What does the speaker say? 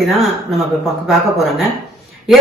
தான் நம்ம இப்ப பார்க்க போறோங்க.